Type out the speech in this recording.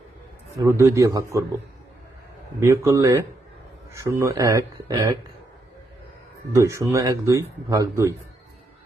এবার 2 দিয়ে ভাগ করব। বিয়োগ করলে 0 1 1 2, 0 1 2 ভাগ 2।